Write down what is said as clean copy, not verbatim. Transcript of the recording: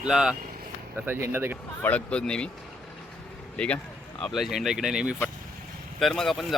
आपला तसा झेंडा तिकडे फडकतोच नेहमी. ठीक आहे, आपला झेंडा इकडे नेहमी तर मग आपण.